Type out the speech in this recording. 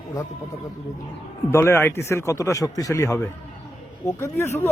ওর হাতে পতাকা তুলে দিলাম। দলের IT cell কতটা শক্তিশালী হবে? ওকে দিয়ে শুধু।